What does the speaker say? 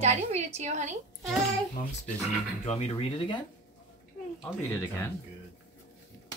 Daddy read it to you, honey. Yeah, Mom's busy. Do you want me to read it again? I'll read it again. Good.